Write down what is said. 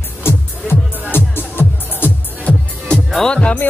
Oh, dami.